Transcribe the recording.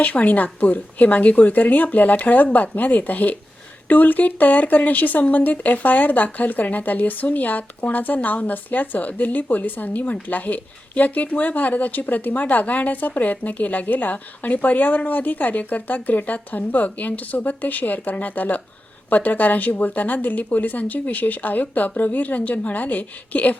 आकाशवाणी नागपूर. हेमांगी कुलकर्णी आपल्याला ठळक बातम्या देत आहे. टूल किट तयार करण्याशी संबंधित एफआयआर दाखल करण्यात आली असून यात कोणाचं नाव नसल्याचं दिल्ली पोलिसांनी म्हटलं आहे. या किटमुळे भारताची प्रतिमा डागाळण्याचा प्रयत्न केला गेला आणि पर्यावरणवादी कार्यकर्ता ग्रेटा थनबर्ग यांच्यासोबत ते शेअर करण्यात आलं. पत्रकारांशी बोलताना दिल्ली पोलिसांचे विशेष आयुक्त प्रवीर रंजन म्हणाले की एफ.